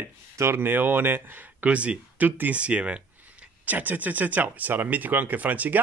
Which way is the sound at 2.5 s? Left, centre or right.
Right.